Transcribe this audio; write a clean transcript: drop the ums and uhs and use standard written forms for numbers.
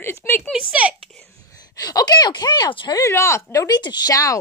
It's making me sick. Okay, I'll turn it off. No need to shout.